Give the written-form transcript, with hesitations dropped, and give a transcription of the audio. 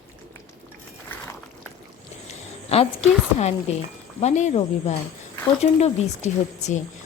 আজকে সানডে মানে রবিবার, প্রচণ্ড বৃষ্টি হচ্ছে।